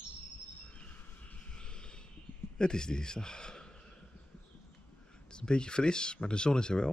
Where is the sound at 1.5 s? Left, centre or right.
Left.